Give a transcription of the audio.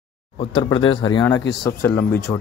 उत्तर प्रदेश हरियाणा की सबसे लंबी चोटी।